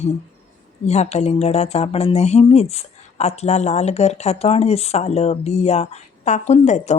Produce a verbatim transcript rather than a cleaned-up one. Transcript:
ह्या कलिंगडाचा आपण नेहमीच आतला लाल गर खातो आणि सालं, बिया टाकून देतो.